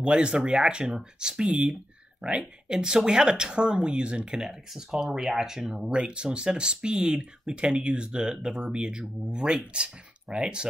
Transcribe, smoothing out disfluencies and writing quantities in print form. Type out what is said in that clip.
What is the reaction speed, right? And so we have a term we use in kinetics. It's called a reaction rate. So instead of speed, we tend to use the verbiage rate, right?